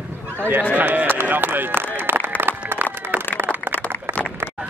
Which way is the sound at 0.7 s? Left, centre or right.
Right.